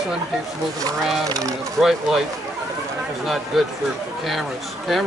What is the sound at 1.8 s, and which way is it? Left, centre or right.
Speech, centre.